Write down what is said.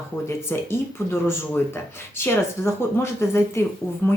Знаходяться і подорожуєте. Ще раз, ви можете зайти в мою.